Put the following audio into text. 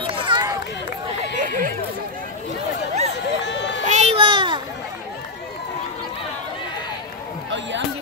Kayla! Oh yeah, I'm.